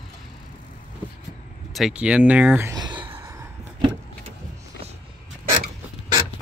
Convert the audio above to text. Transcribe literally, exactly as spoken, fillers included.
Take you in there.